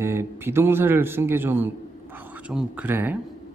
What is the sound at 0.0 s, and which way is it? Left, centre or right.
Speech, centre.